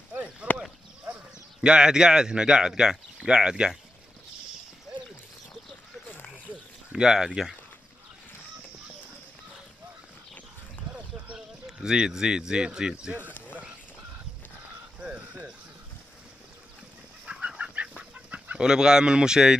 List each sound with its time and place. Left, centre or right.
0.4 s a sound: right
1.1 s speech: centre
6.3 s a sound: centre
11.3 s speech: centre
15.0 s frog: right
17.3 s chicken: right
18.6 s speech: centre